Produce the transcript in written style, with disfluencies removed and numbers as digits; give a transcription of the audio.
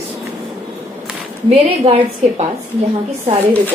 मेरे गार्ड्स के पास यहाँ के सारे रिकॉर्ड।